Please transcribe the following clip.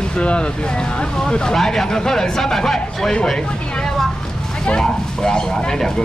来两个客人300块，微微。无啊无啊无啊，那两个。